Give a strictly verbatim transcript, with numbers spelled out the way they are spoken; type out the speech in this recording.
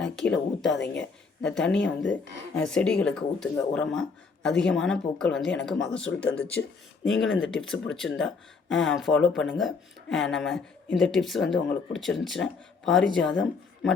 கீழே ஊற்றாதீங்க. இந்த தண்ணியை வந்து செடிகளுக்கு ஊற்றுங்க. உரமாக அதிகமான பூக்கள் வந்து எனக்கு மகசூல் தந்துச்சு. நீங்களும் இந்த டிப்ஸு பிடிச்சிருந்தா ஃபாலோ பண்ணுங்கள். நம்ம இந்த டிப்ஸ் வந்து உங்களுக்கு பிடிச்சிருந்துச்சுன்னா பாரிஜாதம்.